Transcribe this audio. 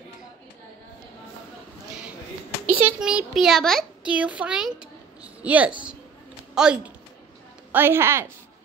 Is it me, Piaba? Do you find? Yes, I have.